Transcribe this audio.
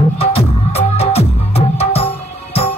(no speech)